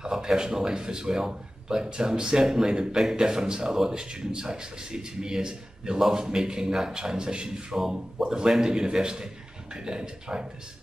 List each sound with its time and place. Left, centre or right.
0.0 s a man's voice: centre